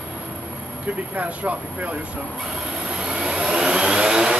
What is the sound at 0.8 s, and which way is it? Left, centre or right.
Speech, right.